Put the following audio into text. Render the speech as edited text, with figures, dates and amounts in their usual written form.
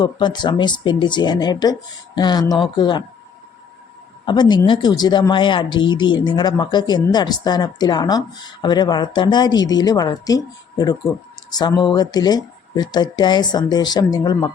ഒപ്പം സമയം സ്പെൻഡ് ചെയ്യാനായിട്ട് നോക്കുക. അപ്പം നിങ്ങൾക്ക് ഉചിതമായ രീതിയിൽ നിങ്ങളുടെ മക്കൾക്ക് എന്ത് അടിസ്ഥാനത്തിലാണോ അവരെ വളർത്തേണ്ട ആ രീതിയിൽ വളർത്തി എടുക്കും. സമൂഹത്തിൽ ഒരു തെറ്റായ സന്ദേശം നിങ്ങൾ.